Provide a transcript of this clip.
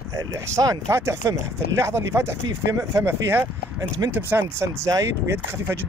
الحصان فاتح فمه، في اللحظة اللي فاتح فيه فمه فيها انت منت بساند سند زايد ويدك خفيفة جدا.